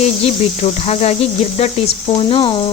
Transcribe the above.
KG beetroot, ಹಾಗಾಗಿ ಗಿರ್ದ tea spoon.